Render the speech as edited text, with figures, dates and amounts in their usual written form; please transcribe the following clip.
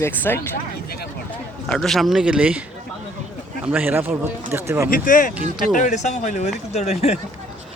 Back side. আর একটু সামনে গেলেই আমরা হেরা পর্বত দেখতে পাবো, কিন্তু।